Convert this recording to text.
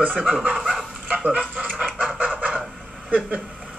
Секунду.